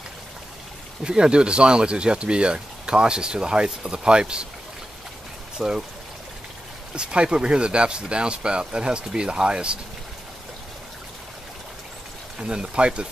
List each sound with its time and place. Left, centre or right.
1.0 s speech: right
5.6 s speech: centre
7.0 s speech: right
12.4 s speech: right